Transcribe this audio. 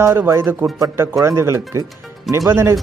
16 வயதுக்குட்பட்ட குழந்தைகளுக்கு நிபந்தனை.